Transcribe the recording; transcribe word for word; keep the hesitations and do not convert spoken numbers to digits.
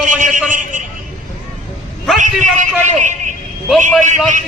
చేస్తారు. ప్రతి ఒక్కరు బొంబాయి. ప్లాస్టిక్.